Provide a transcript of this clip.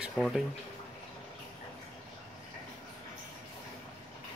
Exporting.